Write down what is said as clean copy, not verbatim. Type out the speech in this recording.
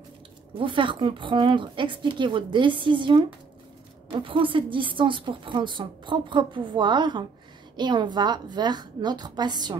Vous faire comprendre, expliquer votre décision. On prend cette distance pour prendre son propre pouvoir et on va vers notre passion.